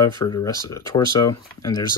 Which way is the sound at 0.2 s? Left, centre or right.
Centre.